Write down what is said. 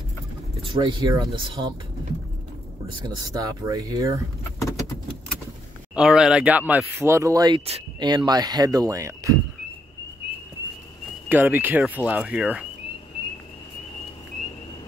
It's right here on this hump. We're just gonna stop right here. All right, I got my floodlight and my headlamp. Gotta be careful out here.